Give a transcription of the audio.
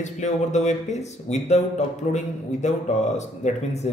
Display over the web page without uploading, without that means.